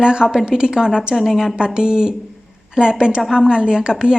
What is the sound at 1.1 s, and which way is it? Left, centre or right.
A woman's voice, centre.